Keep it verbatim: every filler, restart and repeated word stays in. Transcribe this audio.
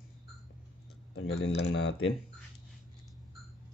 Tanggalin lang natin.